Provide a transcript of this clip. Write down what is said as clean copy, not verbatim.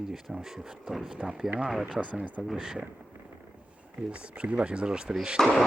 Gdzieś tam się w to wtapia, ale czasem jest tak, że przegrywa się 0,40.